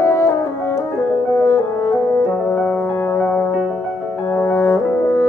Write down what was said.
(no speech)